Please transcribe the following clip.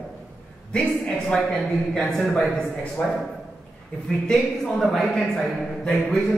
This xy can be cancelled by this xy. If we take this on the right hand side, the equation